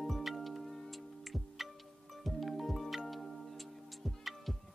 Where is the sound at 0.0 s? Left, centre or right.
Centre.